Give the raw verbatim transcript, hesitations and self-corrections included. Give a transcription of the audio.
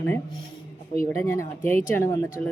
അപ്പോൾ ഇവിടെ ഞാൻ ആദ്യമായിട്ടാണ് വന്നിട്ടുള്ളത്.